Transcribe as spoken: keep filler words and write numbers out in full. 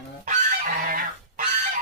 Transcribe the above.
(no speech)